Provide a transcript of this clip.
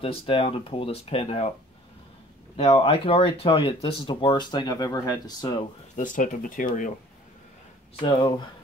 This down and pull this pin out. Now, I can already tell you this is the worst thing I've ever had to sew, this type of material. So,